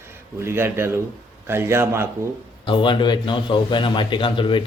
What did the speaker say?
ఉల్లిగడ్డలు, కల్జామాకు స్టవ్ అంటు పెట్టినాం. స్టవ్ పైన మట్టి కంచులు పెట్టి.